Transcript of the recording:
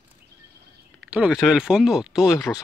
Todo lo que se ve al fondo, todo es rosa.